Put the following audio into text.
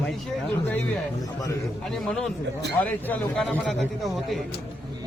अतिशय दुर्दैवी आहे आणि म्हणून फॉरेस्टच्या लोकांना पण आता तिथं होते.